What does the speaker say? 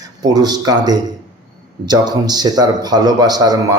পুরুষ কাঁদে যখন সে তার ভালোবাসার।